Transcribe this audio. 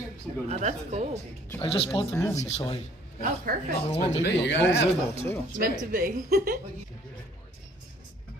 Oh, that's cool. I just bought the movie, so I. Oh, perfect. You know what, maybe I'll go You gotta have with it. Too. Meant to be.